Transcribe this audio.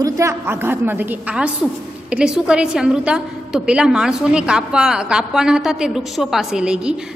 અમૃતા આઘાતમાં થઈ ગઈ, આ શું? એટલે શું કરે છે અમૃતા? તો પેલા માણસોને કાપવાના હતા તે વૃક્ષો પાસે લઈ ગઈ.